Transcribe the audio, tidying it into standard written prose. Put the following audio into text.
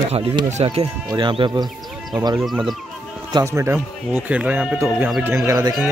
खा ली थी मेरे से आके, और यहाँ पे अब हमारा जो मतलब क्लासमेट है वो खेल रहे हैं यहाँ पे, तो अब यहाँ पे गेम वगैरह देखेंगे।